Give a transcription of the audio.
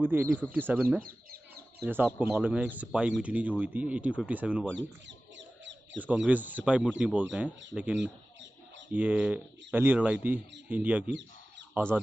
हुई थी 1857 में। जैसा आपको मालूम है, एक सिपाही म्यूटिनी जो हुई थी 1857 वाली, जिसको अंग्रेज़ सिपाही म्यूटिनी बोलते हैं, लेकिन ये पहली लड़ाई थी इंडिया की आज़ादी।